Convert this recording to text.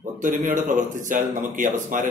ഒത്തൊരുമയോടെ പ്രവർത്തിച്ചാൽ നമുക്ക് ഈ അപസ്മാര